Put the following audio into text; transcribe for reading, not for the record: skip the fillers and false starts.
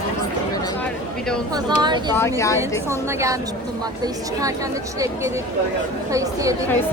Pazar gezimizin sonuna gelmiş bulunmaktayız. Çıkarken de çilek yedik, kayısı yedik.